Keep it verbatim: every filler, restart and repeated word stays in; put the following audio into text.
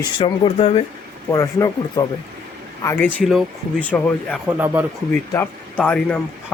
পরিশ্রম করতে হবে, পড়াশোনা করতে হবে। আগে ছিল খুবই সহজ, এখন আবার খুবই টাফ। তারই নাম।